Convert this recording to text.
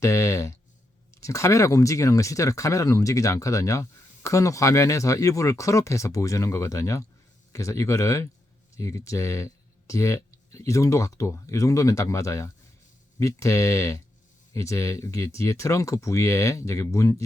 때 지금 카메라가 움직이는 건 실제로 카메라는 움직이지 않거든요. 큰 화면에서 일부를 크롭해서 보여주는 거거든요. 그래서 이거를 이제 뒤에 이 정도 각도, 이 정도면 딱 맞아요. 밑에 이제 여기 뒤에 트렁크 부위에 여기 문.